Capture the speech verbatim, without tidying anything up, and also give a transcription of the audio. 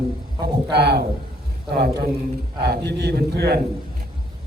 พระปกเกล้าตลอดจนอ่าพี่ๆเพื่อนๆ